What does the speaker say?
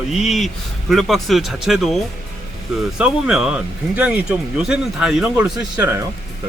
이 블랙박스 자체도 써보면 굉장히 좀, 요새는 다 이런 걸로 쓰시잖아요. 그러니까.